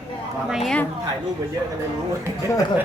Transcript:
ไหนอะ ถ่ายรูปไปเยอะกันเลยรู้